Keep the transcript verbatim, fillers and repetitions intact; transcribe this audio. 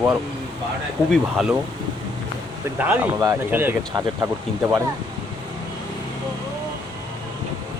খুবই ভালো। আপনারা এখান থেকে ছাঁচের ঠাকুর কিনতে পারেন।